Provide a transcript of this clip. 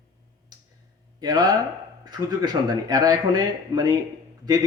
এরা সুযোগের সন্ধানী। এরা এখানে মানে যে।